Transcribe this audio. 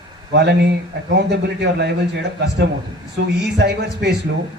వాళ్ళని accountability are liable చేయడం కష్టం అవుతుంది. సో ఈ సైబర్ స్పేస్లో.